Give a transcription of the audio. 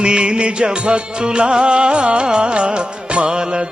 నీ నిజ భక్తులా మాల.